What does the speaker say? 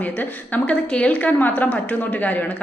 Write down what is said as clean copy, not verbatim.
സമയത്ത് നമുക്കത് കേൾക്കാൻ മാത്രം പറ്റുന്ന ഒരു കാര്യമാണ്.